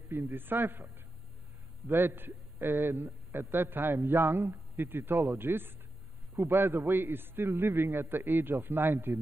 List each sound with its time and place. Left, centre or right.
0.1 s a man's voice: right